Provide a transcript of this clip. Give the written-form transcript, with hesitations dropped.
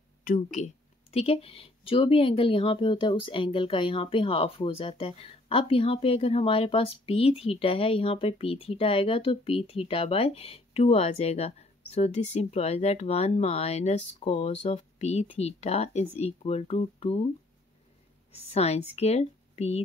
2 के, ठीक है। जो भी एंगल यहाँ पे होता है उस एंगल का यहाँ पे हाफ हो जाता है। अब यहाँ पे अगर हमारे पास पी थीटा है, यहाँ पे पी थीटा आएगा तो P theta by 2 आ जाएगा। So this implies that 1 minus cos of p theta is equal to 2 sin square p।